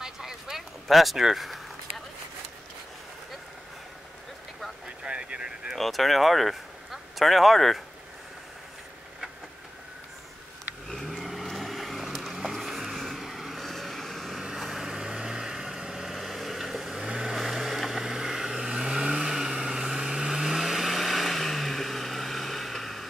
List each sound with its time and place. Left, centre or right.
0.0 s a sound: centre
4.8 s vehicle: centre
5.8 s speech: centre
10.9 s vehicle: centre